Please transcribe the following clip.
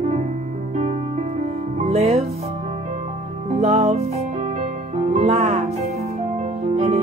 Live, love, laugh, and